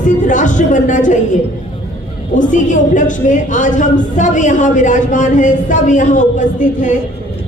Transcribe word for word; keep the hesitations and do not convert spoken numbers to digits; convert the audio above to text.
विकसित राष्ट्र बनना चाहिए। उसी के उपलक्ष्य में आज हम सब यहाँ विराजमान हैं, सब यहाँ उपस्थित हैं।